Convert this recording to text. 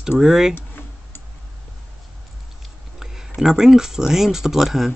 Riri. And are bringing flames to the Bloodhound.